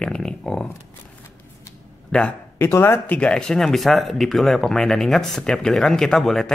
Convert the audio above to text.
Yang ini. Oh. Dah, itulah tiga action yang bisa dipilih oleh pemain. Dan ingat, setiap giliran kita boleh.